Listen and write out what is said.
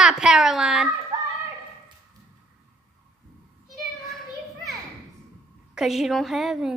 Powerline. He didn't want to be friends. Because you don't have any.